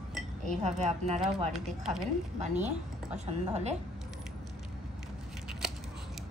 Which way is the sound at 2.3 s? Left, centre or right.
Right.